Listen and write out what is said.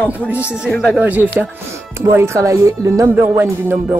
En plus, je sais même pas comment je vais faire. Bon, aller travailler le number one du number.